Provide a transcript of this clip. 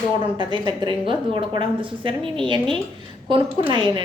దూడ ఉంటుంది దగ్గర, ఇంకో దూడ కూడా ఉంది చూసారా. నేను ఇవన్నీ కొనుక్కున్నాయేనండి.